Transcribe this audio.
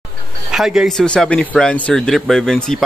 Hi guys, so sabi ni Francer Drip by Vinci,